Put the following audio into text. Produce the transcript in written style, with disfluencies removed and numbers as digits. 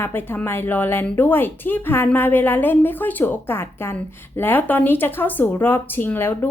ไปทำไมลอแลนด์ด้วย ที่ผ่านมาเวลาเล่นไม่ค่อยฉวยโอกาสกัน แล้วตอนนี้จะเข้าสู่รอบชิงแล้วด้วย